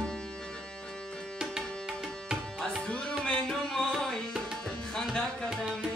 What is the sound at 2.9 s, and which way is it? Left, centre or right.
Tabla, centre.